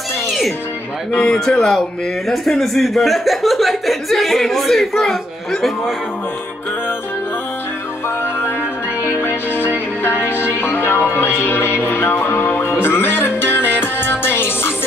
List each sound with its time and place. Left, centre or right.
1.1 s a man's voice: left
1.6 s a man's voice: centre
9.0 s music: left